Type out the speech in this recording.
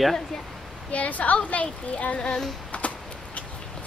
Yeah? Yeah, there's an old lady and.